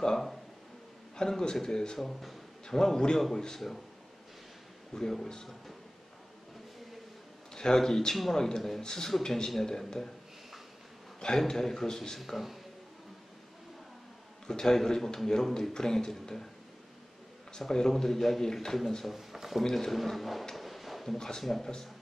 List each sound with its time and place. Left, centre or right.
1.1 s a man's voice: centre
2.0 s a man's voice: centre
4.9 s a man's voice: centre
7.5 s a man's voice: centre
11.1 s a man's voice: centre
12.2 s a man's voice: centre
14.5 s a man's voice: centre
17.5 s a man's voice: centre
19.0 s speech: centre
19.7 s a man's voice: centre
20.5 s a sound: centre
21.2 s a man's voice: centre